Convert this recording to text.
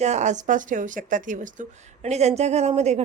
आसपास ठेवू शकतात ही वस्तू. आणि ज्यांच्या घरामध्ये.